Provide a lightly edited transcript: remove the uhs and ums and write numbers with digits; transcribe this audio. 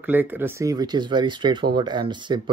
Click receive, which is very straightforward and simple.